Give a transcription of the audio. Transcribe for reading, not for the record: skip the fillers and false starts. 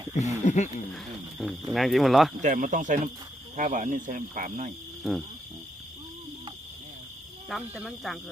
นางจิ้มมันเหรอ แต่มันต้องใส่น้ำ ถ้าว่าอันนี้ใส่น้ำปลาหน่อย ลำแต่มันจาง